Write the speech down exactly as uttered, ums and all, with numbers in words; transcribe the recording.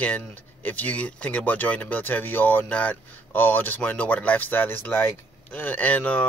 If you thinking about joining the military or not, or just wanna know what the lifestyle is like, and uh.